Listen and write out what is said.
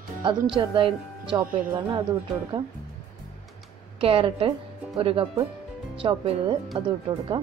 അതും ചെറുതായി ചോപ്പ് ചെയ്തതാണ്, അതും ഇട്ട് കൊടുക്കാം. ക്യാരറ്റ് 1 കപ്പ് ചോപ്പ് ചെയ്തത് അതും ഇട്ട് കൊടുക്കാം.